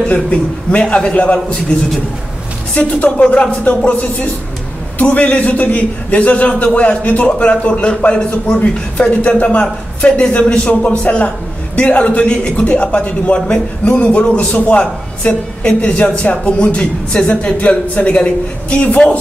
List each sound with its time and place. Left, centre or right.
0.0 s a woman's voice: left
2.7 s a woman's voice: left
3.6 s music: left
4.9 s a woman's voice: left